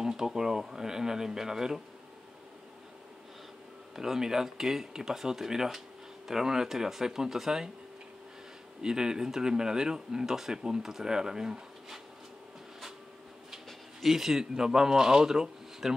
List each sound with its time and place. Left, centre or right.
0.0 s speech: centre
3.9 s speech: centre
8.8 s speech: centre
14.0 s speech: centre